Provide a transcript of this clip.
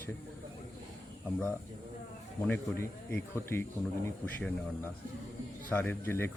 আমরা মনে করি এই ক্ষতি কোনোদিনই পুষিয়ে নেওয়ার না। স্যারের যে লেখ।